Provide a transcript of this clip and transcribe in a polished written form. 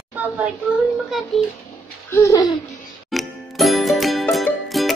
Bye-bye, Tuhan berkati.